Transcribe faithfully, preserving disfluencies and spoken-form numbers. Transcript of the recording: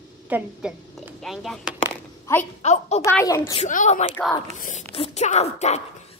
Dun, dun, dun, dun, dun. Hi, oh, oh, guy, oh my god!